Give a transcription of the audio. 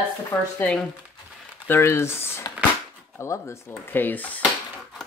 That's the first thing. There is, I love this little case.